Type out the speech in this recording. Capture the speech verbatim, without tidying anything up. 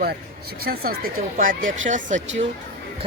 शिक्षण संस्थेचे उपाध्यक्ष, सचिव.